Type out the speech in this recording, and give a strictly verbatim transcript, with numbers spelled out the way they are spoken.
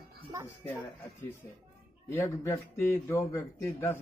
उसके अथी से एक व्यक्ति, दो व्यक्ति, दस।